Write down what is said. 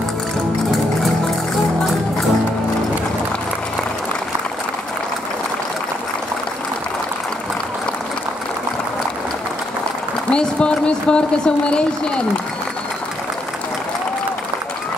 Més fort, més fort, que se ho mereixen.